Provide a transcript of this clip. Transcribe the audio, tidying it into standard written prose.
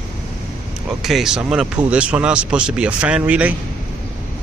Okay, so I'm gonna pull this one out. It's supposed to be a fan relay.